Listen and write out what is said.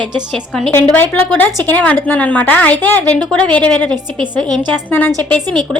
Adjust చేసుకోండి. రెండు వైపులా కూడా చికెనే వండుతున్నాను అనమాట. అయితే రెండు కూడా వేరే వేరే రెసిపీస్. ఏం చేస్తున్నాను అని చెప్పేసి మీకు కూడా.